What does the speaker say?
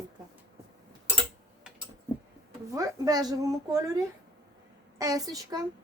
В бежевому кольорі есочка.